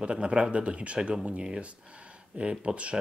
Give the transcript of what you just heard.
Bo tak naprawdę do niczego mu nie jest potrzebny.